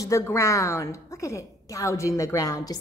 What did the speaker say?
The ground. Look at it gouging the ground, just